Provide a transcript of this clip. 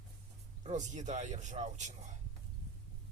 Роз'їдає ржавчину.